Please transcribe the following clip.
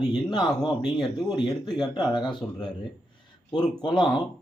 என்ன ஆகும் அப்படிங்கிறதுக்கு ஒரு எடுத்துக்காட்டு அழகாக சொல்கிறாரு. ஒரு குளம்.